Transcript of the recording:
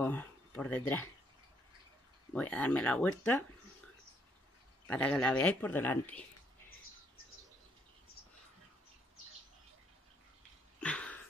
Por detrás. Voy a darme la vuelta para que la veáis por delante.